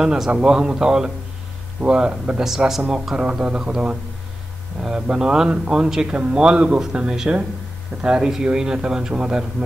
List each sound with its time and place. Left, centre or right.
0.0 s speech: centre
2.4 s speech: centre
3.2 s speech: right
5.0 s speech: centre